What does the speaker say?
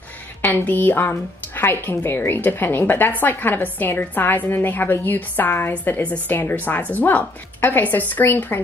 And the height can vary depending, but that's like kind of a standard size. And then they have a youth size that is a standard size as well. Okay, so screen printing.